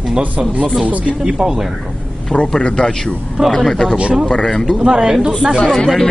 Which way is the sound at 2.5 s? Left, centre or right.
Left.